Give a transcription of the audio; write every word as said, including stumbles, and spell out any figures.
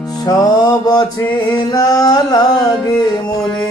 সব অচেনা লাগে মনে।